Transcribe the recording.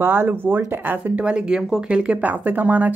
बाल volt accent वाले game को खेल के पैसे कमाना।